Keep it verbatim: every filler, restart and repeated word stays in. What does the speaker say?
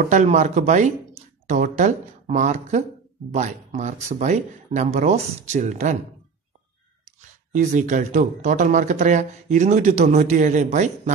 Total mark by total mark by marks by number of children is equal to total mark എത്രയാ? ഇരുന്നൂറ്റി തൊണ്ണൂറ്റിയേഴ് by.